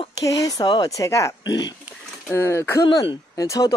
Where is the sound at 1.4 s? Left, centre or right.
Left.